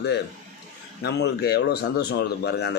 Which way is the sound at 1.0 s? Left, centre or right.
Left.